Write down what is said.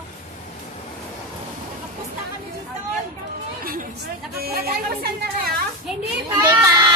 Nakapusta kami dito. Nag-almusal na kayo? Hindi pa! Hindi pa!